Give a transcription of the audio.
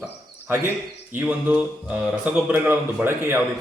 ಹಾಗೆ ಈ ಒಂದು ರಸಗೊಬ್ಬರಗಳ ಒಂದು ಬಳಕೆ ಯಾವ ರೀತಿ.